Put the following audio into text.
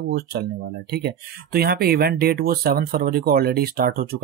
वो चलने वाला है, ठीक है। तो यहाँ पे इवेंट डेट वो 7 फरवरी को ऑलरेडी स्टार्ट हो चुका।